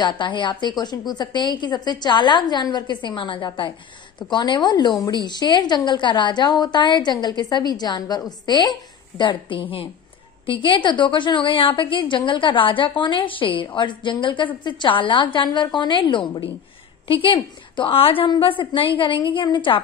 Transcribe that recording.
जाता है। आपसे क्वेश्चन पूछ सकते हैं कि सबसे चालाक जानवर किसे माना जाता है, तो कौन है वो? लोमड़ी। शेर जंगल का राजा होता है, जंगल के सभी जानवर उससे डरते हैं। ठीक है, तो दो क्वेश्चन हो गए यहाँ पे कि जंगल का राजा कौन है? शेर, और जंगल का सबसे चालाक जानवर कौन है? लोमड़ी। ठीक है, तो आज हम बस इतना ही करेंगे कि हमने।